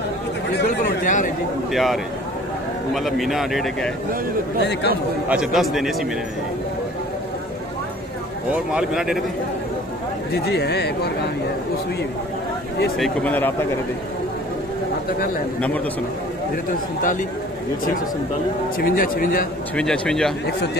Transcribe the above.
ये बिल्कुल तैयार है जी। तैयार है, मतलब महीना डेढ़ क्या है? नहीं, कम। अच्छा, 10 दिन इसी महीने ने जी। और माल बिना डेरे थे? जी जी है, एक और काम है, वो सुई है। ये सही को बंदा राब्ता करे थे। राब्ता कर ले। नंबर तो सुना। 0347 0347 56 56 56 56। 103।